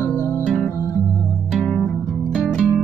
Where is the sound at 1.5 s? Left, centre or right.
Centre.